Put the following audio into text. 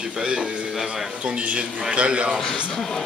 Je sais pas, ton hygiène buccale là.